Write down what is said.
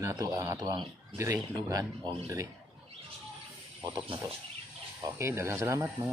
Nato ang ato ang dire dughan o dire utok na to. Okay, daghang salamat mga.